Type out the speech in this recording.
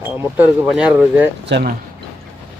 முட்டை இருக்குது, பணியாரம் இருக்குது. சரிண்ணா.